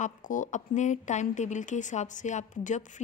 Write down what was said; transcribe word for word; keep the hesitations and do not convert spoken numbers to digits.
आपको अपने time table के हिसाब से आप जब फ्री।